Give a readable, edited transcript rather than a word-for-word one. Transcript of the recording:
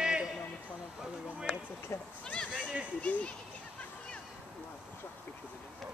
I don't know my plan, I've got the wrong way ticket. You do. Like attractive to the.